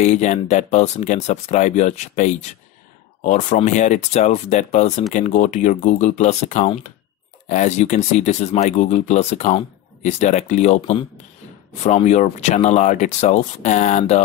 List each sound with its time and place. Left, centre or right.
0.0 s speech: left